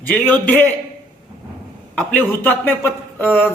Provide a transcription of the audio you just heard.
जे योद्धे आपले हुतात्मे.